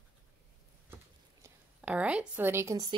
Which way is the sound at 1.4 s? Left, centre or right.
Centre.